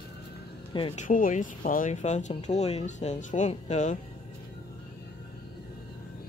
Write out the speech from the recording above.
Here, toys. Probably find some toys and swim stuff.